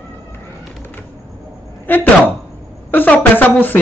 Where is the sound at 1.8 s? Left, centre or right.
Left.